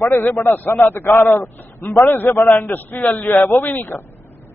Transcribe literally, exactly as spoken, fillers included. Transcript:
बड़े से बड़ा सनअतकार और बड़े से बड़ा इंडस्ट्रियल जो है वो भी नहीं करता।